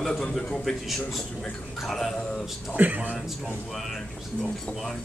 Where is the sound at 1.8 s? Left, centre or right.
Centre.